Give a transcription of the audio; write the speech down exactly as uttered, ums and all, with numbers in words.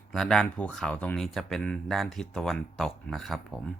และด้านภูเขาตรงนี้จะเป็นด้านทิศตะวันตกนะครับผม